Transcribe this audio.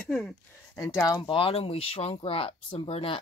And down bottom, we shrunk wrap some Bernat.